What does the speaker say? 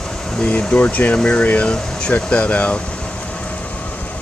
The door jamb area, check that out.